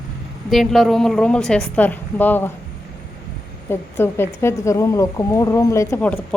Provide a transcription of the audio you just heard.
దీంట్లో రూములు రూములు చేస్తారు బాగా. పెద్ద పెద్ద పెద్దగా రూములు, ఒక 3 రూములు అయితే.